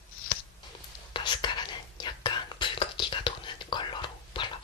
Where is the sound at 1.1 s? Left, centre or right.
Centre.